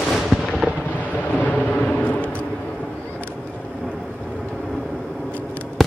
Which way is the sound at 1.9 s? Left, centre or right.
Left.